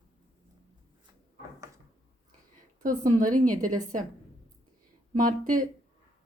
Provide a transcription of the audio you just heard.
Tılsımların yedilisi. Maddi.